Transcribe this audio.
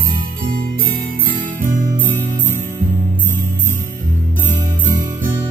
(no speech)